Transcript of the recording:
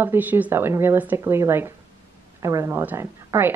Love these shoes though, and realistically, like, I wear them all the time. All right,